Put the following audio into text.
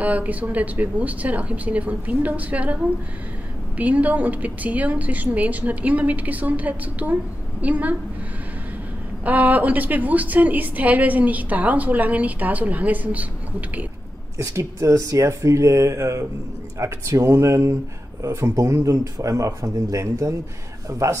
Gesundheitsbewusstsein, auch im Sinne von Bindungsförderung. Bindung und Beziehung zwischen Menschen hat immer mit Gesundheit zu tun, immer. Und das Bewusstsein ist teilweise nicht da und so lange nicht da, solange es uns gut geht. Es gibt sehr viele Aktionen vom Bund und vor allem auch von den Ländern. Was